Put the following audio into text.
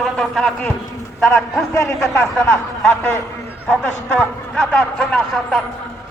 খেলাটি তারা গুছিয়ে নিতে পারছে না। মাঠে যথেষ্ট কাদা জমে আসা, অর্থাৎ।